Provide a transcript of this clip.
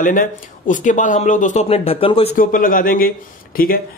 लेना है। उसके बाद हम लोग दोस्तों अपने ढक्कन को इसके ऊपर लगा देंगे, ठीक है।